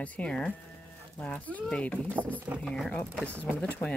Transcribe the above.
Here, last babies. This one here. Oh, this is one of the twins.